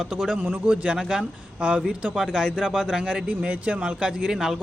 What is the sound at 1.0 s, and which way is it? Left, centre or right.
A man's voice, centre.